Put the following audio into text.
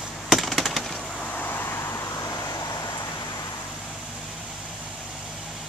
(no speech)